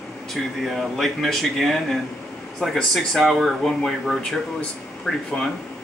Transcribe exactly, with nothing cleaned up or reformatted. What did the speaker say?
to the uh, Lake Michigan, and it's like a six-hour one-way road trip. It was pretty fun.